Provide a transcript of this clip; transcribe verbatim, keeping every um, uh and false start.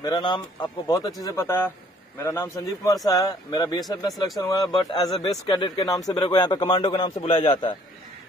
मेरा नाम आपको बहुत अच्छे से पता है, मेरा नाम संजीव कुमार शाह है। मेरा बीएसएफ में सिलेक्शन हुआ है, but as a best cadet के नाम से मेरे को यहाँ पे कमांडो के नाम से बुलाया जाता है।